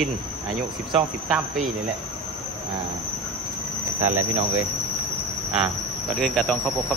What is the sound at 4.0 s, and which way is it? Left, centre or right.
Speech, right.